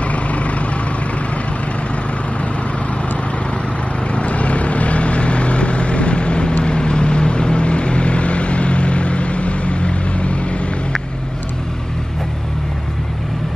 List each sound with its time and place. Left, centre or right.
0.1 s vehicle: left
4.1 s vehicle: left